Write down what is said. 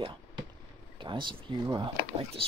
Yeah. Guys, if you like this